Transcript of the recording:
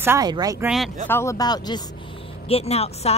Right, Grant? Yep. It's all about just getting outside.